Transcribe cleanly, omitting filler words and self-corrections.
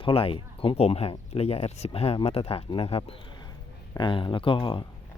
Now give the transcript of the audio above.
ท่าไหร่ของผมห่างระยะ 15 มาตรฐานนะครับ แล้วก็